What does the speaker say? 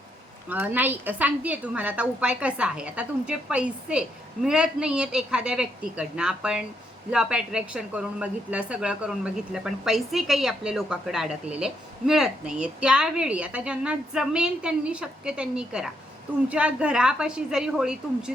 नाही सांगतेय तुम्हाला आता उपाय कसा आहे. आता तुमचे पैसे मिळत नाही आहेत एखाद्या व्यक्तीकडनं, आपण law of attraction करून बघितलं, सगळं करून बघितलं, पण पैसे काही आपल्या लोकांकडे अडकलेले मिळत नाही आहेत. त्यावेळी आता ज्यांना जमेल त्यांनी शक्य त्यांनी करा. तुमच्या घरापाशी जरी होळी तुमची.